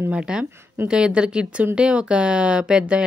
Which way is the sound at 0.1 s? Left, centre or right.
Centre.